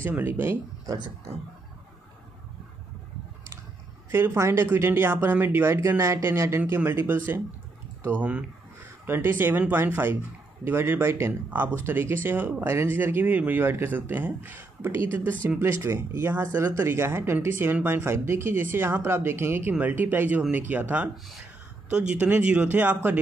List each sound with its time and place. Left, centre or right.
0.0 s speech: right
4.1 s speech: right
5.8 s speech: right
8.2 s speech: centre
9.0 s speech: right
15.6 s speech: right